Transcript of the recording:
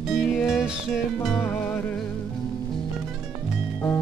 Y ese mar.